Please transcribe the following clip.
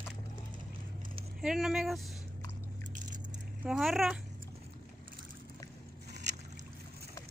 Miren, amigos. Mojarra.